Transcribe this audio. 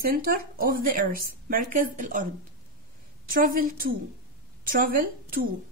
Center of the earth، مركز الأرض. Travel to، travel to.